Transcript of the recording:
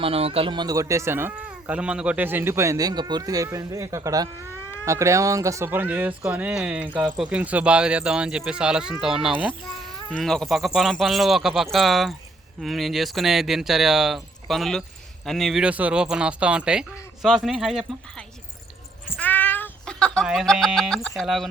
మనం కలుపు మందు కొట్టేసాను. కలుపు మందు కొట్టేసి ఎండిపోయింది, ఇంకా పూర్తిగా అయిపోయింది. ఇంకా అక్కడేమో ఇంకా శుభ్రం చేసుకొని ఇంకా కుకింగ్స్ బాగా చేద్దామని చెప్పేసి ఆలోచనతో ఉన్నాము. ఒక పక్క పొలం పనులు, ఒక పక్క నేను చేసుకునే దినచర్య పనులు, అన్ని వీడియోస్ రూపంలో వస్తూ ఉంటాయి. సుహాసిని, హాయ్ చెప్పమా. హాయ్ ఫ్రెండ్స్, ఎలా?